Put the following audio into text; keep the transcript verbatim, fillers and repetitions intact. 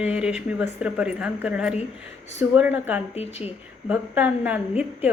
रेशमी वस्त्र परिधान करणारी, सुवर्णकांतीची, भक्तांना नित्य.